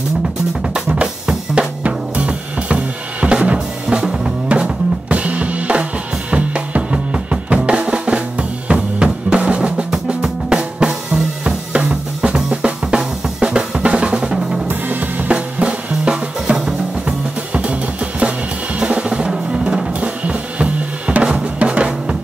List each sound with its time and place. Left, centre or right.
0.9 s drum kit: right
6.3 s drum: right
14.7 s drum kit: right; by 16.7 s centre
18.8 s drum: right